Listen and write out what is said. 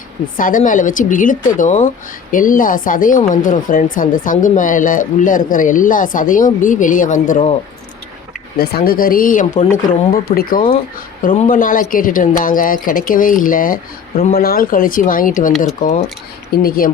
சதை மேலே வச்சு இப்படி இழுத்ததும் எல்லா சதையும் வந்துடும் ஃப்ரெண்ட்ஸ். அந்த சங்கு மேலே உள்ளே இருக்கிற எல்லா சதையும் இப்படி வெளியே வந்துடும். இந்த சங்கு கறி என் பொண்ணுக்கு ரொம்ப பிடிக்கும். ரொம்ப நாளாக கேட்டுட்டு இருந்தாங்க, கிடைக்கவே இல்லை. ரொம்ப நாள் கழித்து வாங்கிட்டு வந்திருக்கோம். இன்றைக்கி என்